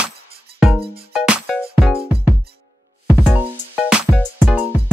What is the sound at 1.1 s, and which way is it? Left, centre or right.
Music, centre.